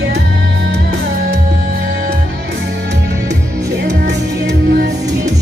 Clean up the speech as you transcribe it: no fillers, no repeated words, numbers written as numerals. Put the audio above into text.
Kerak emas.